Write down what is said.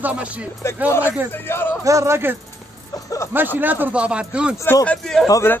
مشي غير ركض، غير ركض، مشي لا ترضى أبو عدون. Stop.